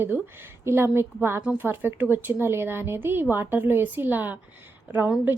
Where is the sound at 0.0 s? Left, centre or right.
Right.